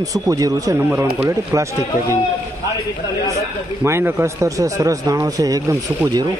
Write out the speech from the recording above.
સૂકું જીરું છે, number 1 quality, plastic packing, minor કસ્તર છે, સરસ દાણો છે, એકદમ સૂકું જીરું.